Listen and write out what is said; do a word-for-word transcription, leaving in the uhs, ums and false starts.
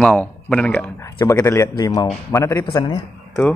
Limau, bener nggak? Coba kita lihat limau. Mana tadi pesanannya? Tuh.